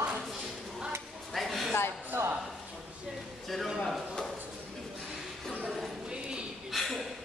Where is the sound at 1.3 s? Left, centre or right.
Centre.